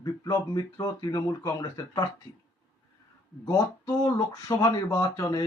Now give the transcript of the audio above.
বিপ্লব মিত্র তৃণমূল কংগ্রেসের প্রার্থী। গত লোকসভা নির্বাচনে।